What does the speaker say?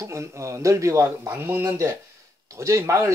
넓이와 맞먹는데 도저히 막을.